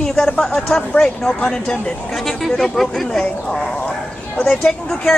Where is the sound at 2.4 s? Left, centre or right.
Centre.